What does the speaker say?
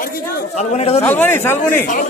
Salboni, Salboni.